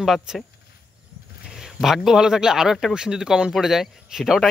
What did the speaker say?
বাঁচছে। ভাগ্য ভালো থাকলে আরও একটা কোশ্চেন যদি কমন পড়ে যায় সেটাও টাইম।